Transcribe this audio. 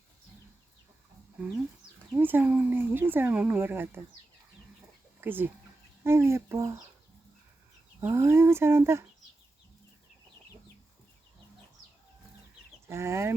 응? 이리 잘 먹네. 이리 잘 먹는 거를 갖다. 그지? 아이고 예뻐. 아이고 잘한다. 잘.